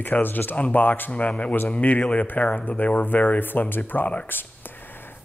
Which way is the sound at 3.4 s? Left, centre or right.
Left.